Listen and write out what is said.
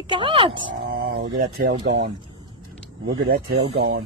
That. Oh, look at that tail gone. Look at that tail gone.